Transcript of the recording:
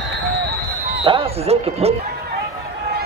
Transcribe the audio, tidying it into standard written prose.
Pass is incomplete.